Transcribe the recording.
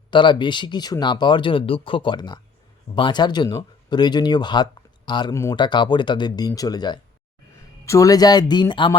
তারা বেশি কিছু না পাওয়ার জন্য দুঃখ করে না। বাঁচার জন্য প্রয়োজনীয় ভাত আর মোটা কাপড়ে তাদের দিন চলে যায়। চলে যায় দিন আমার।